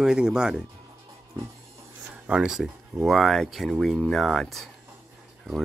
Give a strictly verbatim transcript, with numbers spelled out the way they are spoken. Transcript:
Anything about it? Honestly, why can we not? I want